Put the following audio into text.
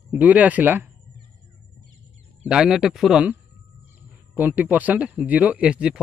ଦୁଇରେ ଆସିଲା ଡାଇନାଟେଫୁରନ୍ 20% 0 SG।